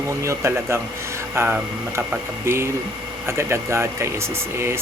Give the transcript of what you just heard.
Nyo talagang makapag-avail agad-agad kay SSS.